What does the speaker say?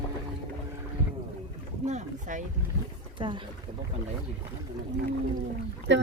น้ำใสดี จ้ะ ก็บ่ปานใดนี่ แต่